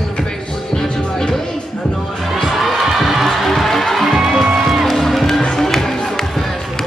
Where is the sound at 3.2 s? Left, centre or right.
Centre.